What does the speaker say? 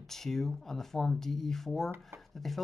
2 on the form DE4 that they filled.